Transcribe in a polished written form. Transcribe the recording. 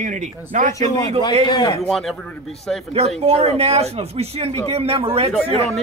Not illegal aliens. We want everybody to be safe and they're foreign nationals. Right? We shouldn't be giving them a red cent.